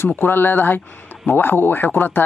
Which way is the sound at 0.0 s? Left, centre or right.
Left.